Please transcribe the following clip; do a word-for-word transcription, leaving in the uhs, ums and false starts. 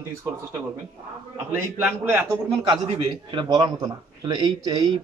Use করার চেষ্টা করবেন। আসলে এই প্ল্যান্টগুলো এত পরিমাণ কাজে দিবে সেটা বলার মতো না। আসলে এই এই।